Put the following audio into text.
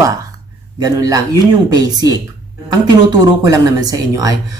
Ganun lang. Yun yung basic. Ang tinuturo ko lang naman sa inyo ay